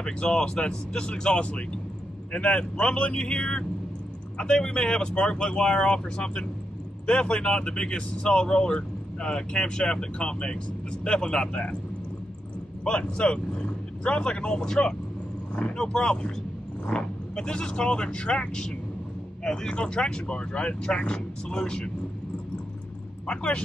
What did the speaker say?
Exhaust, that's just an exhaust leak. And that rumbling you hear, I think we may have a spark plug wire off or something. Definitely not the biggest solid roller camshaft that Comp makes. It's definitely not that. But so it drives like a normal truck, no problems. But this is called a traction. These are called traction bars, right? A traction solution. My question